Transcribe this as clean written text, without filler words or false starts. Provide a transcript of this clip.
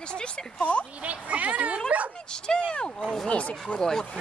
Mr. Paul. Do a little rummage too. Oh, he's a good boy.